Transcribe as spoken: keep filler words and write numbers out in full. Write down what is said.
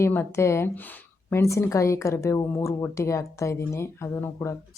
ಮತ್ತು ಮೆಣಸಿನ್ಕಾಯಿ, ಕರಿಬೇವು ಮೂರು ಒಟ್ಟಿಗೆ ಹಾಕ್ತಾಯಿದ್ದೀನಿ. ಅದನ್ನು ಕೂಡ.